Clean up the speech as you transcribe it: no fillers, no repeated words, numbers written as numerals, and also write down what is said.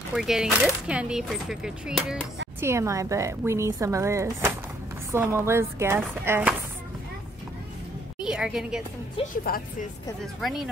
We're getting this candy for trick-or-treaters. TMI, but we need some of this. Some of this Gas X. We are gonna get some tissue boxes because it's running.